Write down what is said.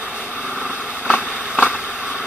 (no speech)